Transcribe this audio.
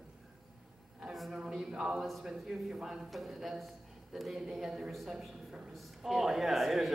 I'm gonna leave all this with you if you want to put it, that's the day they had the reception for Miss. Oh, yeah, here's